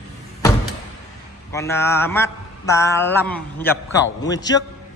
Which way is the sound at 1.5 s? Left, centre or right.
Centre.